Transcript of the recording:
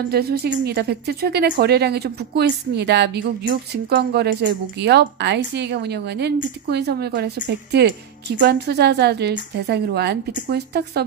된 소식입니다. 백트 최근에 거래량이 좀 붙고 있습니다. 미국 뉴욕 증권거래소의 모기업 ICE가 운영하는 비트코인 선물거래소 백트, 기관 투자자를 대상으로 한 비트코인 수탁